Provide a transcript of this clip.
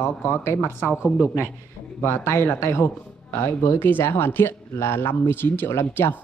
Có cái mặt sau không đục này và tay là tay hộp. Đấy, với cái giá hoàn thiện là 59 triệu 500.